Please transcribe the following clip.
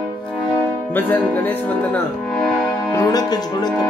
भजन Ganesh वंदना। रुणक झुणक।